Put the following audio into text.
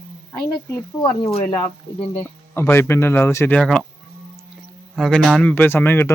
അതിന്റെ ക്ലിപ്പ് കുറഞ്ഞു പോയല്ലോ ഇതിന്റെ. പൈപ്പിന്റെ അല്ല, അത് ശരിയാക്കണം. അതൊക്കെ ഞാനും ഇപ്പം സമയം കിട്ടും.